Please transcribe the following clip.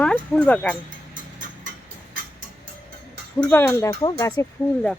আমার ফুল বাগান, ফুল বাগান দেখো, গাছে ফুল দেখো।